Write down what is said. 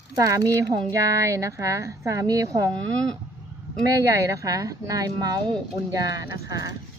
สามีของยายนะคะ สามีของ แม่ใหญ่นะคะ นายเมาส์บุญญานะคะ